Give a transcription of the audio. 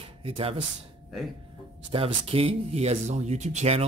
Hey, Tavis. Hey. It's Tavis King. He has his own YouTube channel.